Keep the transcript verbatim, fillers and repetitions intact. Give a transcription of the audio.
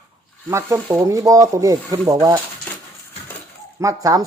มักส้นโตมีบ่ตัวเลขเพิ่นบอกว่า มักสาม